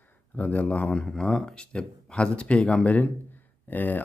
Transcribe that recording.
Radıyallahu anhuma. İşte Hazreti Peygamber'in